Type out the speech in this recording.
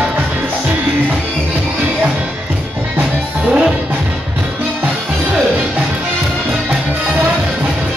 5、4、3。